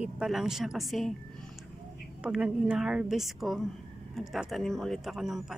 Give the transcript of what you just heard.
Pa lang siya kasi pag nag-harvest ko, nagtatanim ulit ako ng.